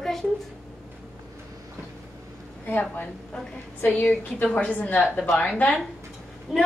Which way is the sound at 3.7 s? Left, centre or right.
Left.